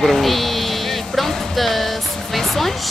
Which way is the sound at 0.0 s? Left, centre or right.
Centre.